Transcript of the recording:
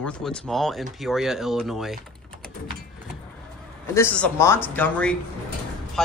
Northwoods Mall in Peoria, Illinois. And this is a Montgomery